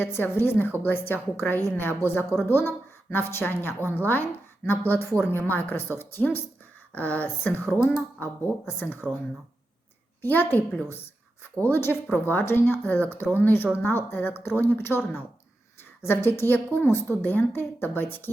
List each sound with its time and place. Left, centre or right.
0.0 s a woman's voice: left
6.9 s a woman's voice: left
10.2 s a woman's voice: left